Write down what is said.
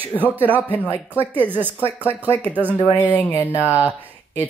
Hooked it up and like clicked it. It's just click, click, click. It doesn't do anything, and it's